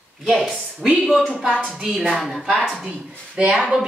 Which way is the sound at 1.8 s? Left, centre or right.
Centre.